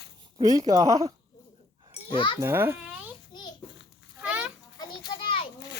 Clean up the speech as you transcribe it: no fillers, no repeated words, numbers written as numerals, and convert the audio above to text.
พริกเหรอ เผ็ดนะ นี่ อันนี้ก็ได้